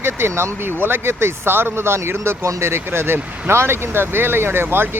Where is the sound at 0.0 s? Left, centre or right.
Right.